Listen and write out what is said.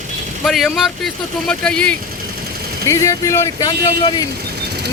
మరి ఎంఆర్పీఎస్తో కుమ్మక్కయ్యి బీజేపీలోని కేంద్రంలోని.